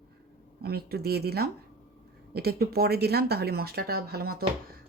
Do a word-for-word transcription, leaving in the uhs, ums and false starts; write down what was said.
আমি একটু দিয়ে দিলাম। এটা একটু পরে দিলাম, তাহলে মশলাটা ভালো মতো।